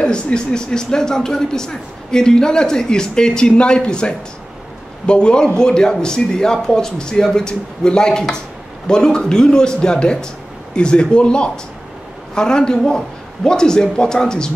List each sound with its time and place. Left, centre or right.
0.0 s speech: centre